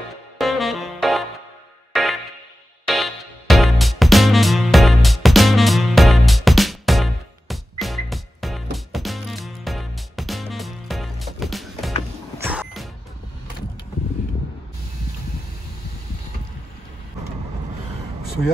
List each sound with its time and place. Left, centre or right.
0.4 s music: centre